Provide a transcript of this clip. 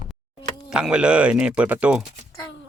ตั้งไว้เลย นี่เปิดประตู ตั้ง